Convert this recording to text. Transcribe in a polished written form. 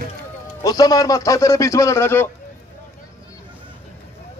उस मार माथा तेरे बीच में लड़ रहा जो।